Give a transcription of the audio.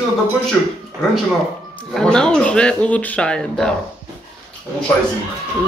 Добытчик, женщина. Она уже улучшает, да. Улучшайзинг.